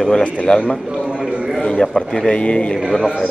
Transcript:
Duele hasta el alma, y a partir de ahí el gobierno federal.